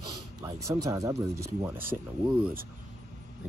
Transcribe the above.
Like, sometimes I really just be wanting to sit in the woods and